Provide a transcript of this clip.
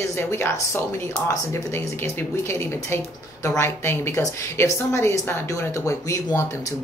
Is that we got so many odds and different things against people, we can't even take the right thing, because if somebody is not doing it the way we want them to